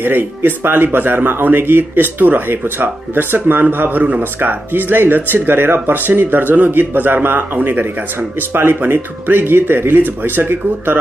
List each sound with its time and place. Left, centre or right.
0.0 s a man's voice: right